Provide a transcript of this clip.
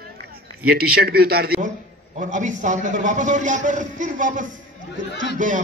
ये T shirt भी उतार दी। और अभी 7 नंबर वापस, और यहाँ पर फिर वापस चुक गए।